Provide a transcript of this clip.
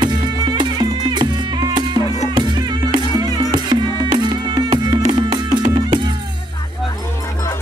(no speech)